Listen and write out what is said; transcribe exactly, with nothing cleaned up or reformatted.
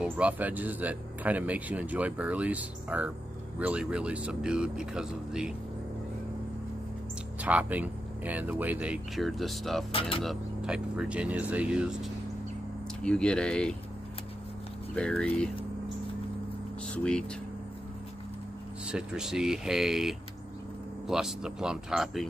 Rough edges that kind of makes you enjoy Burleys are really, really subdued because of the topping and the way they cured this stuff and the type of Virginias they used. You get a very sweet, citrusy hay plus the plum topping.